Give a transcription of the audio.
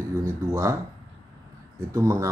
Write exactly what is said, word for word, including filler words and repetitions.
Unit dua itu mengamankan.